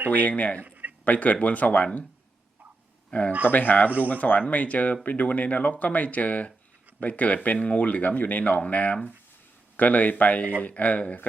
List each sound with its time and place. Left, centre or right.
0.1 s speech: left
0.6 s a sound: right
1.0 s speech: left
3.1 s speech: left